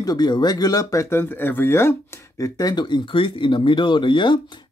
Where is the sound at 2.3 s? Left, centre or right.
Left.